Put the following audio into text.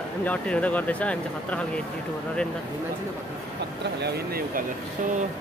हामीले अट्टी हुँदै गर्दैछ, हामी चाहिँ खतरा खालको युट्युबर अरे नि त। खतरा खाले अब यिनै उकालो। सो।